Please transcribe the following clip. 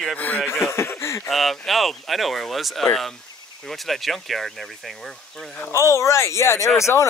You everywhere I go. Oh, I know where it was. Where? We went to that junkyard and everything. Where the hell? Oh, right, yeah, in Arizona.